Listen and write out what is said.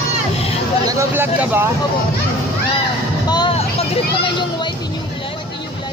Nag-vlog ka ba? Opo. Pag-grip naman yung YT New Blood. YT New Blood.